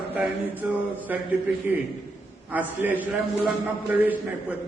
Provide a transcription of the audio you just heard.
पडताळणीचं certificate असल्याशिवाय मुलांना प्रवेश नाही. पण.